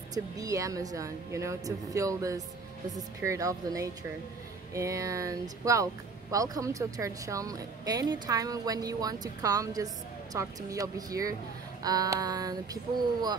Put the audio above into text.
To be Amazon, you know, to feel this spirit of the nature. And well, welcome to Alter do Chão. Anytime when you want to come, just talk to me. I'll be here. People.